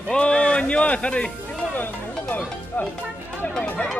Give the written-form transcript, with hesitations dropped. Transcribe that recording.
ཨོ་གཉིས་པ་ག་རེ།